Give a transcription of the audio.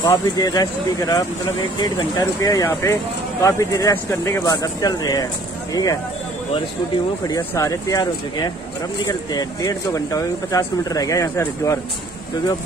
काफ़ी देर रेस्ट भी करा, मतलब 1-1.5 घंटा रुके हैं यहाँ पे। काफ़ी देर रेस्ट करने के बाद अब चल रहे हैं, ठीक है। और स्कूटी वो खड़ी है, सारे तैयार हो चुके हैं और अब निकलते हैं। 1.5-2 घंटा हो गया, 50 किलोमीटर रह गया यहाँ से हरिद्वार, क्योंकि अब।